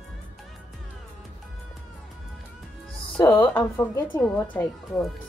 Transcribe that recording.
So I'm forgetting what I got.